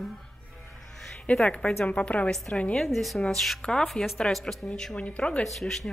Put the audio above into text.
Итак, пойдем по правой стороне. Здесь у нас шкаф. Я стараюсь просто ничего не трогать лишний.